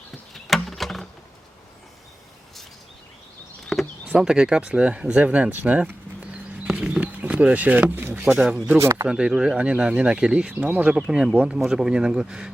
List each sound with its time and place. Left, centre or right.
0.3 s a sound: centre
4.0 s speech: centre
6.7 s a sound: centre
8.2 s speech: centre
8.8 s speech: right
9.0 s speech: centre
11.0 s speech: centre